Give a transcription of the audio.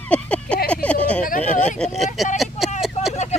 ¿Qué? Yo la ganadora, ¿y cómo voy a estar ahí con la que